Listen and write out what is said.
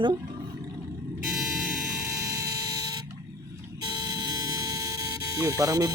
No? Yun, parang may